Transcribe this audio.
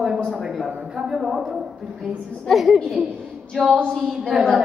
Podemos arreglarlo. En cambio, lo otro. ¿Pero qué dice usted? Mire, yo sí, de verdad.